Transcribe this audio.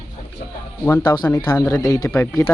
1,885. Kita.